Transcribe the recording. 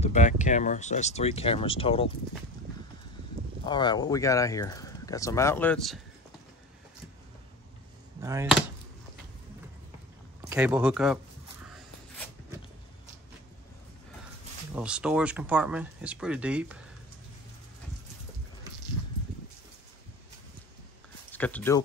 The back camera, so that's 3 cameras total. All right, what we got out here? Got some outlets. Nice. Cable hookup. A little storage compartment. It's pretty deep. It's got the dual